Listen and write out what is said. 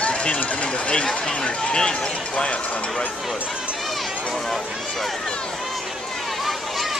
Intended for number 8, Connor Shank. Plant on the right foot, going off the inside foot.